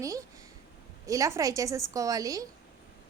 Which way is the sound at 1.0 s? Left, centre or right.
Centre.